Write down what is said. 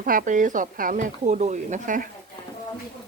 พาไปสอบถามแม่ครูดูอีกนะคะ